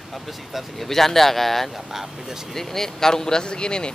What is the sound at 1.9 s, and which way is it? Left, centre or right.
Speech, centre.